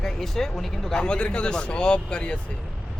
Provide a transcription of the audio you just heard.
এসে উনি কিন্তু গাড়ি দেখে নিতে আমাদের কাছে পারবে। সব গাড়ি আছে।